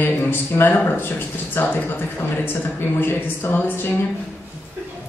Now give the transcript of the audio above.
Je i mužský jméno, protože ve 40. letech v Americe takový muži existovali zřejmě.